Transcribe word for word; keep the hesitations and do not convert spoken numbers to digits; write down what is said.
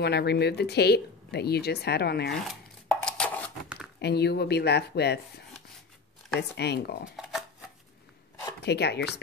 Want to remove the tape that you just had on there, and you will be left with this angle. Take out your